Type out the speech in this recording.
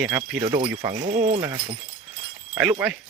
นี่ครับพี่โดโดอยู่ฝั่งนู้นนะครับผม ไปลูกไป